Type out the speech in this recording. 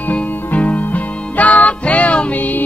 Don't tell me.